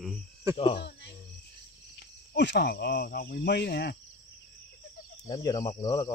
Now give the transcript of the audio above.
Trời. Ôi trời ơi, sao mày mây nè. Ném giờ nó mọc nữa là.